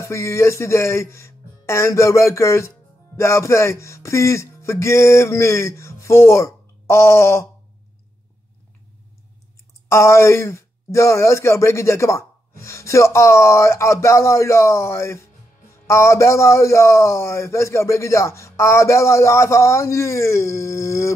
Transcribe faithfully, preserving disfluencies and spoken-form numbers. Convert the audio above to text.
For you yesterday and the records that I play. Please forgive me for all I've done. Let's go, break it down. Come on. So I, I bet my life. I bet my life. Let's go, break it down. I bet my life on you.